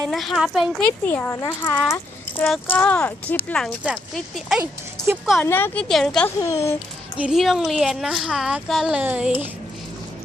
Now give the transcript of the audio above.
นะคะเป็นก๋วยเตี๋ยวนะคะ แล้วก็คลิปหลังจากก๋วยเตี๋ยวเอ้ยคลิปก่อนหน้าก๋วยเตี๋ยวก็คืออยู่ที่โรงเรียนนะคะ ก็เลย